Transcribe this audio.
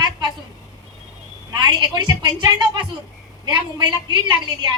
पासून आणि 1995 पासून ह्या मुंबईला कीड लागलेली आहे.